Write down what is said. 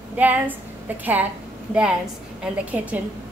Dance, the cat dance, and the kitten.